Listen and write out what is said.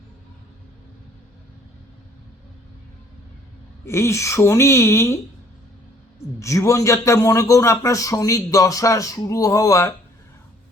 এই শনি জীবনযাত্রা, মনে করুন আপনার শনির দশা শুরু হওয়ার।